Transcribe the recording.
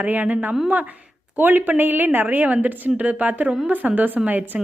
நிறையான்னு நம்ம கோழி பண்ணையிலே நிறைய வந்துடுச்சுன்றதை பார்த்து ரொம்ப சந்தோஷமாயிடுச்சுங்க.